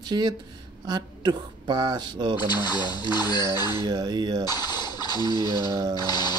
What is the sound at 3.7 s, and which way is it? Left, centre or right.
Speech, centre.